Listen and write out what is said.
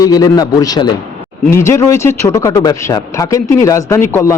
গেলেন না বরিশালে। নিজের রয়েছে ছোটখাটো ব্যবসা, থাকেন তিনি রাজধানী কল্যাণ।